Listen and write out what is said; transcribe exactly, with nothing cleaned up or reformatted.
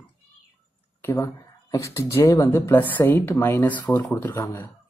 ஓகேவா? Next J வந்து plus eight minus four கொடுத்துருக்காங்க.